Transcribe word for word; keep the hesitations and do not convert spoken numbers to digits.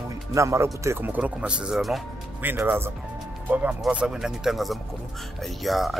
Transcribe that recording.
Namara gutereka umukono ku masezerano, wenda araza kuba bamubaza wenda nk'itangazamakuru rya.